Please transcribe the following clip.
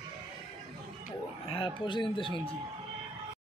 হ্যাঁ, পরশু দিন তো শুনছি।